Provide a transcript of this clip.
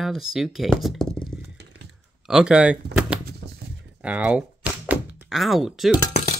Out of the suitcase. Okay. Ow. Ow, too.